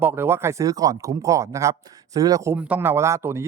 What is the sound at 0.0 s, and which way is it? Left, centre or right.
Speech, centre.